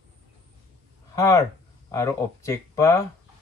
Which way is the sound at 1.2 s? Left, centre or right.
Centre.